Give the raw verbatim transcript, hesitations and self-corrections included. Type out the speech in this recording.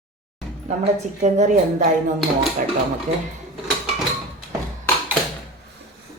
നമ്മുടെ ചിക്കൻ കറി എന്തായിന്നൊന്ന് നോക്കാം കേട്ടോ നമുക്ക്.